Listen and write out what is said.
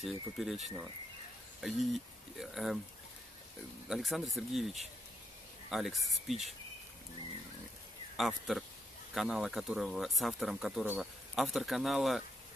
Поперечного. И Александр Сергеевич, Алекс Спич, автор канала которого, с автором которого, автор канала.